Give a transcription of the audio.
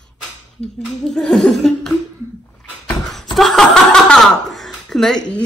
Stop! Can I eat?